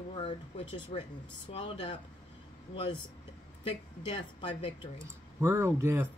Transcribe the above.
Word which is written, swallowed up was death by victory. Where, O death,